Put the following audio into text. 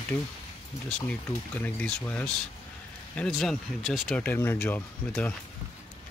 Just need to connect these wires and it's done. It's just a 10-minute job with a